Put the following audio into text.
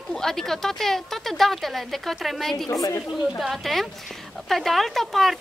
Adică toate datele de către medic sunt date. Pe de altă parte,